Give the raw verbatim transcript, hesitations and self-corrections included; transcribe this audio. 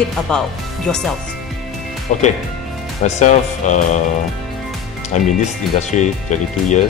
About yourself. Okay, myself, uh, I'm in this industry twenty-two years.